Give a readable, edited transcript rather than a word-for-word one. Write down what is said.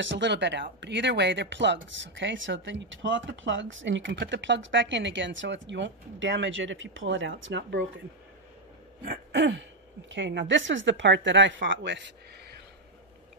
Just a little bit out, but either way, they're plugs, okay? So then you pull out the plugs, and you can put the plugs back in again so you won't damage it if you pull it out. It's not broken. Okay, now this was the part that I fought with.